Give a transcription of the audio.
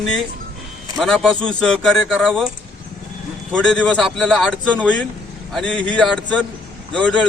मनापासून सहकार्य करावं. थोडे दिवस आपल्याला अडचण होईल आणि ही अडचण जवळजवळ.